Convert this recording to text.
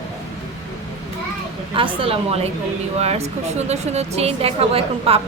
আসসালামু আলাইকুম ভিউয়ার্স, খুব সুন্দর সুন্দর চেইন দেখাবো এখন।